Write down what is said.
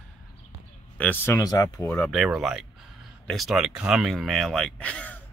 As soon as I pulled up, they were like, they started coming, man. Like,